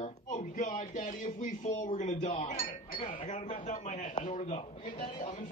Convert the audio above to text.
Oh, God, Daddy, if we fall, we're gonna die. I got it. I got it. I got it mapped out in my head. I know where to go. Okay, Daddy, I'm in.